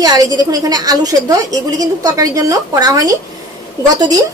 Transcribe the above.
আর এই যে দেখুন এখানে আলু সেদ্ধ, এগুলি কিন্তু তরকারির জন্য করা হয়নি গতদিন।